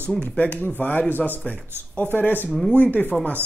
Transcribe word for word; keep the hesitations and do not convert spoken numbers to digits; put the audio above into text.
Samsung peca em vários aspectos. Oferece muita informação.